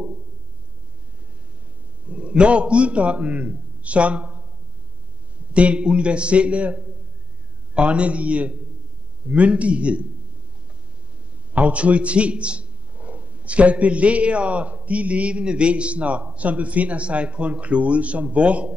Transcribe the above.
Når guddommen som den universelle åndelige myndighed, autoritet, skal belære de levende væsener, som befinder sig på en klode som vor.